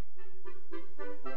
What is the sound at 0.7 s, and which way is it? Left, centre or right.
Music, right.